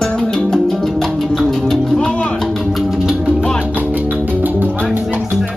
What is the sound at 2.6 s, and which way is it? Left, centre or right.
Music, centre.